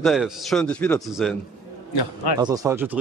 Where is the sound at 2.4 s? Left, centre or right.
Centre.